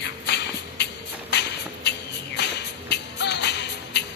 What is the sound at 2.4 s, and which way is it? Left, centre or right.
Music, left.